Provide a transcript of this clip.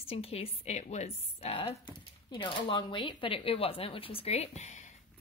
Just in case it was, you know, a long wait, but it wasn't, which was great.